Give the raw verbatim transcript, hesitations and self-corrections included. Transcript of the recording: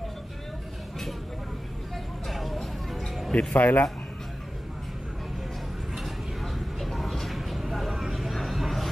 ปิดไฟแล้ว